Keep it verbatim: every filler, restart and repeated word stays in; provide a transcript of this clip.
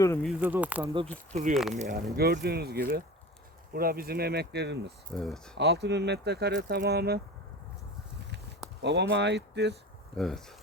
yüzde doksanda tutturuyorum yani. Gördüğünüz gibi bura bizim emeklerimiz. Evet. altı bin metrekare tamamı babama aittir. Evet.